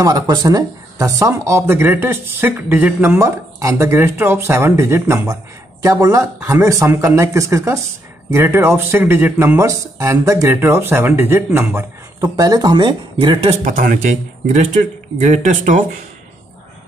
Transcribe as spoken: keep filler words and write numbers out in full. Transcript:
हमारा क्वेश्चन है the sum of the greatest six digit number and the greatest of seven digit number. क्या बोलना, हमें सम करना है किस किस का, greater of six digit numbers and the greater of seven digit number. तो पहले तो हमें ग्रेटेस्ट पता होना चाहिए, greatest greatest of.